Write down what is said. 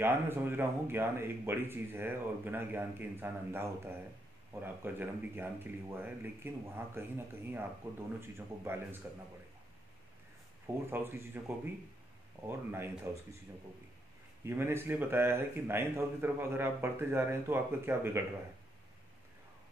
ज्ञान मैं समझ रहा हूँ, ज्ञान एक बड़ी चीज़ है और बिना ज्ञान के इंसान अंधा होता है और आपका जन्म भी ज्ञान के लिए हुआ है, लेकिन वहाँ कहीं ना कहीं आपको दोनों चीज़ों को बैलेंस करना पड़ेगा, फोर्थ हाउस की चीज़ों को भी और नाइन्थ हाउस की चीज़ों को भी। ये मैंने इसलिए बताया है कि नाइन्थ हाउस की तरफ अगर आप बढ़ते जा रहे हैं तो आपका क्या बिगड़ रहा है।